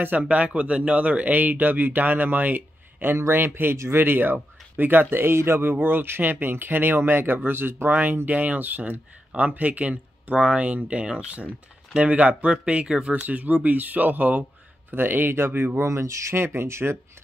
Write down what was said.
Guys, I'm back with another AEW Dynamite and Rampage video. We got the AEW World Champion Kenny Omega versus Bryan Danielson. I'm picking Bryan Danielson. Then we got Britt Baker versus Ruby Soho for the AEW Women's Championship.